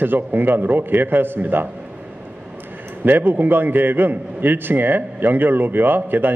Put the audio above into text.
공간으로 계획하였습니다. 내부 공간 계획은 1층에 연결 로비와 계단